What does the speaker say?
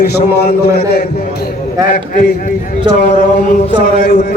আন্দোলনের একটি চরম চড়াই।